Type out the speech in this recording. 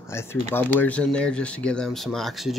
I threw bubblers in there just to give them some oxygen.